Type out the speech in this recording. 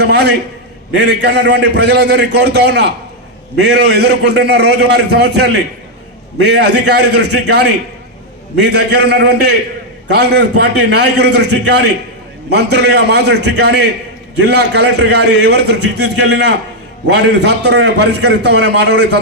మాది. నేను ఇక్కడ ఉన్నటువంటి ప్రజలందరినీ కోరుతా ఉన్నా, మీరు ఎదుర్కొంటున్న రోజువారీ సమస్యల్ని మీ అధికారి దృష్టికి కానీ, మీ దగ్గర ఉన్నటువంటి కాంగ్రెస్ పార్టీ నాయకుల దృష్టికి కానీ, మంత్రులుగా మా దృష్టికి కానీ, జిల్లా కలెక్టర్ గారి ఎవరి దృష్టికి తీసుకెళ్లినా వాటిని సత్వరమే పరిష్కరిస్తామనే మాట కూడా.